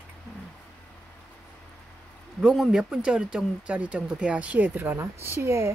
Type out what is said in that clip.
롱은 몇 분짜리 정도 돼야 시에 들어가나? 시에.